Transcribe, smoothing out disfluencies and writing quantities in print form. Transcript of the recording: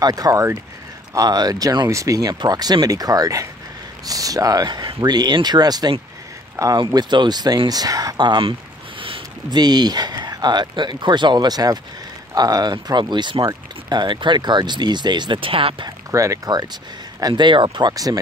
A card, generally speaking, a proximity card. It's really interesting with those things. Of course, all of us have probably smart credit cards these days, the tap credit cards, and they are proximity.